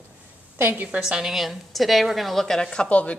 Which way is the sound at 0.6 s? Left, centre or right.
Right.